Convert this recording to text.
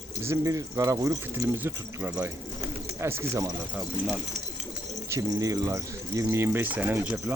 Bizim bir kara kuyruk fitilimizi tuttular dayı. Eski zamanda tabi, bundan 2000'li yıllar, 20-25 sene önce falan.